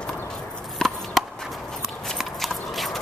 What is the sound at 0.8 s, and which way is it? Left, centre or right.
Chop, centre.